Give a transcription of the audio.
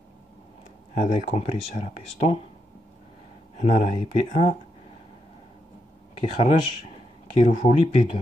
هذا ال compresseur à piston، هنا راهي P1، كيخرج كي refouler P2.